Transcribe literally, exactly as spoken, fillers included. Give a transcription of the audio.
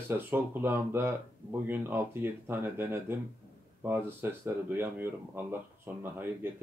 Sol kulağımda bugün altı yedi tane denedim. Bazı sesleri duyamıyorum. Allah sonuna hayır getirsin.